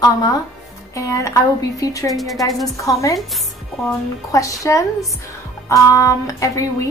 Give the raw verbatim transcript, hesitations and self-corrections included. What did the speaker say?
Alma, and I will be featuring your guys' comments on questions um, every week.